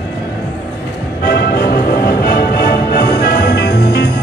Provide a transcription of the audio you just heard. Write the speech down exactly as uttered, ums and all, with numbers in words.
(no speech)